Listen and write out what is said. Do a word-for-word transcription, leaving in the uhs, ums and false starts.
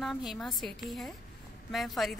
नाम हेमा सेठी है। मैं फरीद।